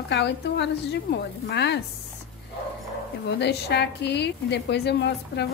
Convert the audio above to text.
Colocar 8 horas de molho, mas eu vou deixar aqui e depois eu mostro pra